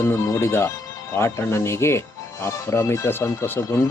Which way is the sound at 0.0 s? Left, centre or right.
Left.